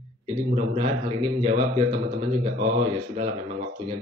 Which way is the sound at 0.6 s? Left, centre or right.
Right.